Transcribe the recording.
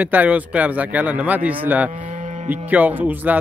Kommentariy yozib qo'yamiz akalar, nima deysizlar? Ikki og'iz o'zlari.